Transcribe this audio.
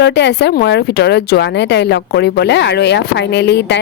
ভিতৰতে আছে, মই আৰু ভিতৰত যোৱা নাই তাই লগ কৰিবলৈ। আৰু এয়া ফাইনেলি তাই।